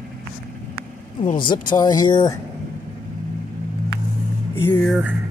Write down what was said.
A little zip tie here, here.